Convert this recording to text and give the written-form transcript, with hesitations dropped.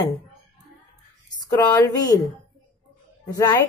Scroll wheel, right.